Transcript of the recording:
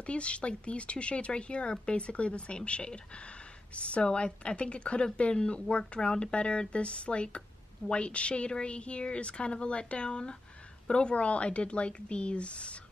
These two shades right here are basically the same shade. So I think it could have been worked around better. This like white shade right here is kind of a letdown. But overall, I did like these.